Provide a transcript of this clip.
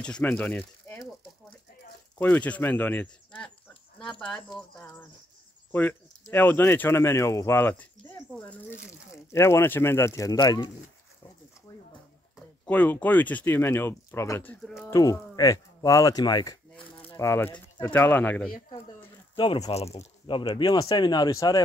Ćeš meni donijeti? Evo, Koju ćeš meni donijeti? Na baj Bog davan. Koju? Evo, donijet će ona meni ovu, hvala ti. Evo, ona će meni dati jednu, daj. Koju ćeš ti meni probrati? Tu, e, hvala ti, majka. Hvala ti. Da te Allah nagradi. Dobro, hvala Bogu. Dobro je. Bil na seminaru iz Sarajeva.